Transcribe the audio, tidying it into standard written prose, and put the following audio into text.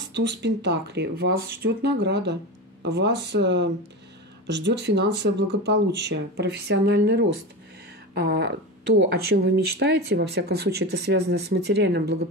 Туз Пентаклей. Вас ждет награда. Вас ждет финансовое благополучие, профессиональный рост. То, о чем вы мечтаете, во всяком случае, это связано с материальным благополучием.